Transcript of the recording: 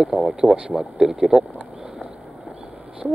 館は今日は閉まってるけど、その